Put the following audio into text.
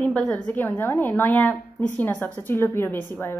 पिम्पल्सहरू चाहिँ के हुन्छ भने नयाँ निस्किन सक्छ चिल्लो पिरो बेसी भयो।